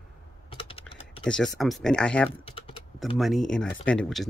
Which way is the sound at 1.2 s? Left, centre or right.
Centre.